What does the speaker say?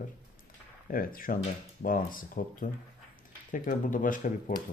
Evet, şu anda bağlantısı koptu. Tekrar burada başka bir port.